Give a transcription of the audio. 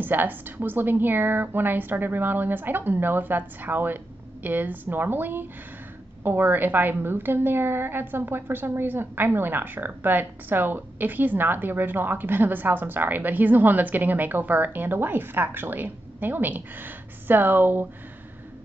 Zest was living here when I started remodeling this. I don't know if that's how it is normally or if I moved him there at some point for some reason. I'm really not sure. But so if he's not the original occupant of this house, I'm sorry, but he's the one that's getting a makeover and a wife, actually, Naomi. So